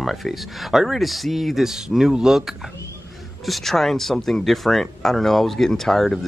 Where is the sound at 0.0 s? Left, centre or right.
Centre.